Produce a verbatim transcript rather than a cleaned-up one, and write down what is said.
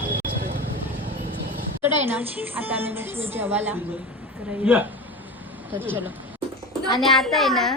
इकडे आहे ना, आता आम्ही बसलो जेवायला. तर चलो. आणि आता आहे ना.